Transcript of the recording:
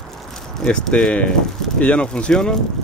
Que ya no funcionan.